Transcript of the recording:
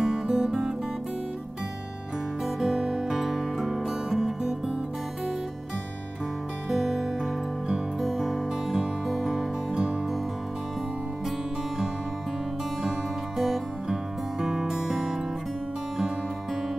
(no speech)